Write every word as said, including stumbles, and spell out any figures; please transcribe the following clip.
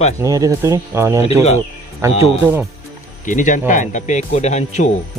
Ni ada satu ni. Ah, ni hancur tu. Hancur ha. Betul tu. Okey, ni jantan ha. Tapi ekor dia hancur.